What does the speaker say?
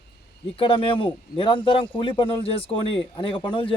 ఇక్కడ మేము నిరంతరం కూలీ పనులు చేసుకొని అనేక పనులు.